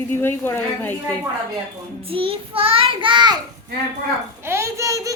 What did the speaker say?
দিদিভাই পড়াবে ভাইকে। পড়াবে এখন। G for girl. হ্যাঁ, পড়াও। এই যে।